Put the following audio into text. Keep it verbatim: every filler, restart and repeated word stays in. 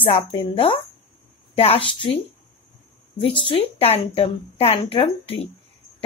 Up in the dash tree. Which tree? Tantrum, tantrum tree.